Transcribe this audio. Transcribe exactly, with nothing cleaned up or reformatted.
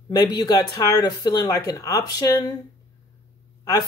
Maybe you got tired of feeling like an option. I